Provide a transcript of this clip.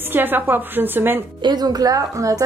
Ce qu'il y a à faire pour la prochaine semaine. Et donc là, on attaque.